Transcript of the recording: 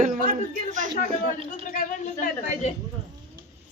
पाठच गेलं पाहिजे सागर भाऊजी, दुसरं काय म्हणलंच नाही पाहिजे.